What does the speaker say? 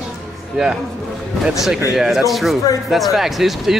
Yeah, it's sicker. Yeah, that's true. That's facts. He's